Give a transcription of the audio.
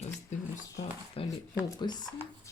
Зараз дивлюсь, так, далі описи.